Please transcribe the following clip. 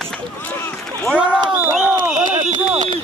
Voilà, c'est ça.